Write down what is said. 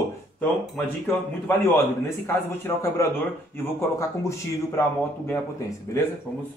Então, uma dica muito valiosa. Nesse caso, eu vou tirar o carburador e vou colocar combustível para a moto ganhar potência, beleza? Vamos.